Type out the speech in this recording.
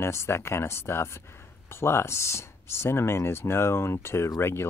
That kind of stuff. Plus, cinnamon is known to regulate